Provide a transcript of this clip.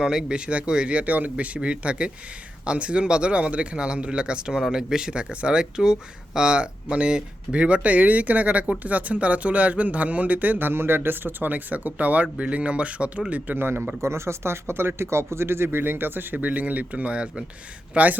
অনেক বেশি থাকে, ওই এরিয়াতে অনেক বেশি ভিড় থাকে। আনসিজন বাজারও আমাদের এখানে আলহামদুলিল্লাহ কাস্টমার অনেক বেশি থাকে। যারা একটু মানে ভিড়ভাড়টা এড়িয়ে কেনাকাটা করতে চাচ্ছেন তারা চলে আসবেন ধানমন্ডিতে। ধানমন্ডি অ্যাড্রেসটা হচ্ছে অনেক সাকুব tower, building number 17, লিফটের 9 নম্বর। গণস্বাস্থ্য হাসপাতালের ঠিক অপোজিটে যে বিল্ডিংটা আছে সেই বিল্ডিংয়ের লিফটের 9 আসবেন। প্রাইস।